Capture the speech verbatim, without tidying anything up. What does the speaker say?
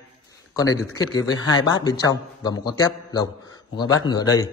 Con này được thiết kế với hai bát bên trong và một con tép lồng, một con bát ngửa đầy.